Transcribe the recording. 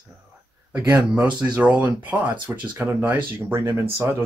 So, again, most of these are all in pots, which is kind of nice. You can bring them inside.